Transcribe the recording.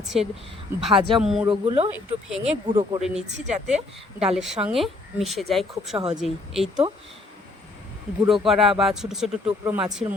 মাছের ভাজা মুড়োগুলো একটু ভেঙে গুঁড়ো করে নিচ্ছি যাতে ডালের সঙ্গে মিশে যায় খুব সহজেই। এই তো গুঁড়ো করা বা ছোটো ছোটো টুকরো মাছের।